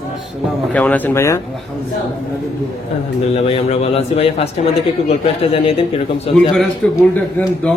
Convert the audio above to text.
কেমন আছেন ভাইয়া? আলহামদুলিল্লাহ ভাই, আমরা ভালো আছি। ভাইয়া, ফার্স্টে আমাদেরকে একটু গোল্ড প্রাইসটা জানিয়ে দিন, কিরকম চলছে। গোল্ড প্রাইসটা গোল্ড একদম।